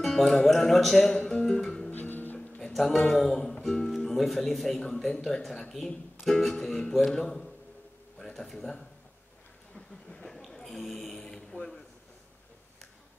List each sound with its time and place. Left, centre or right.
0.0 s speech: centre
1.1 s music: centre
1.9 s music: left
2.7 s a man's voice: centre
9.8 s a sound: centre
10.9 s mantra: centre